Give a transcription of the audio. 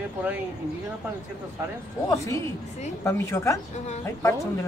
Por ahí indígena para en ciertas áreas. Oh, sí. ¿Sí? Para Michoacán. Hay partes donde